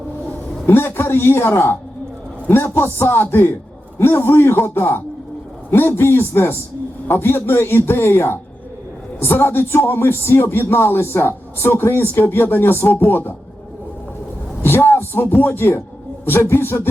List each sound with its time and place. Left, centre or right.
0.7 s speech: left
2.7 s speech: left
14.6 s speech: left